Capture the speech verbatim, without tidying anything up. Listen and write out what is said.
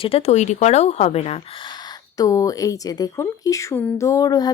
সেটা তৈরি করাও হবে না। তো এই যে দেখুন কি সুন্দরভাবে।